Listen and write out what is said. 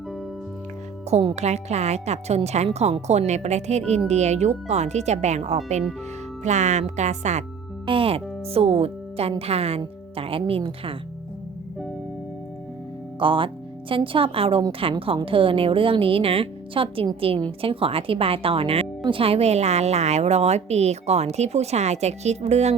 คงคล้ายๆกับชนชั้นของคนในประเทศอินเดียยุคก่อนที่จะแบ่งออกเป็นพราหมณ์กษัตริย์แพทย์ สูตร จัณฑาล จากแอดมินค่ะ ก๊อตฉันชอบอารมณ์ขันของเธอในเรื่องนี้นะ ชอบจริงๆ ฉันขออธิบายต่อนะ ต้องใช้เวลาหลายร้อยปีก่อนที่ผู้ชายจะคิดเรื่อง